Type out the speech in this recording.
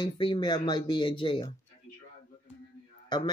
Female might be in jail. A